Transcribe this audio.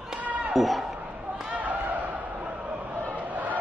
Ooh.